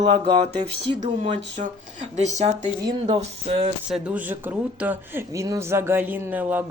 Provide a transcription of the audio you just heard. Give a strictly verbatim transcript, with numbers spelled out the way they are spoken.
Лагати. Всі думають, що десятий Windows е, це дуже круто, він взагалі не лагає.